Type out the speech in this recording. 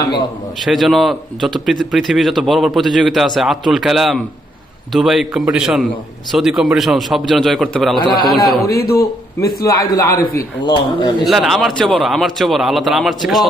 সেই জন্য যত পৃথিবীর যত বড় বড় প্রতিযোগিতা আছে, আতরুল কালাম, Dubai competition, Saudi competition, সব যেন জয় করতে পারে, আল্লাহ তাআলা কবুল করুন। উরিদু মিসলু আইদুল আরিফি। না না, আমার চেয়ে বড়, আমার চেয়ে বড়, আল্লাহ তাআলা আমার চেয়ে।